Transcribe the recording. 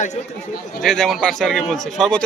যে যেমন পারছে আর কি বলছে। সর্বোচ্চ।